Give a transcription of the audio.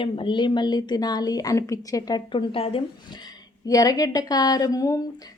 మళ్ళీ మళ్ళీ తినాలి అనిపించేటట్టు ఉంటుంది. ఎర్రగడ్డ కారము.